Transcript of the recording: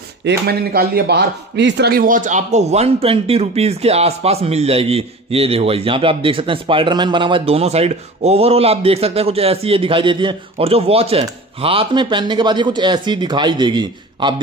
एक मैंने निकाल लिया बाहर। इस तरह की वॉच आपको 120 रुपीज के आसपास मिल जाएगी। ये देखो गाइस, यहाँ पे आप देख सकते हैं स्पाइडरमैन बना हुआ है दोनों साइड। ओवरऑल आप देख सकते हैं कुछ ऐसी ये दिखाई देती है। और जो वॉच है हाथ में पहनने के बाद ये कुछ ऐसी दिखाई देगी। आप।